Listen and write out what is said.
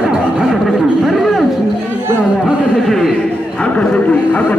Haka take, haka take, haka take, haka.